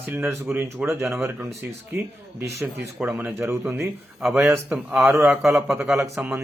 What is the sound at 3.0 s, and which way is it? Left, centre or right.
Speech, centre.